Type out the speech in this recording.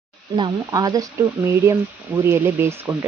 ನಾವು ಆದಷ್ಟು ಮೀಡಿಯಮ್ ಉರಿಯಲ್ಲೇ ಬೇಯಿಸ್ಕೊಂಡ್ರೆ.